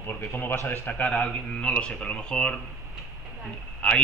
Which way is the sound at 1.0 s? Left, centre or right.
Centre.